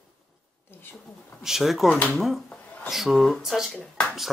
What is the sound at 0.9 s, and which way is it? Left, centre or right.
Speech, centre.